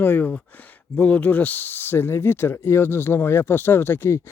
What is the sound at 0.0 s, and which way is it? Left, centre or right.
Speech, left.